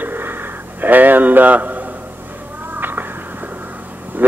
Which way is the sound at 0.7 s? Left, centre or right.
Right.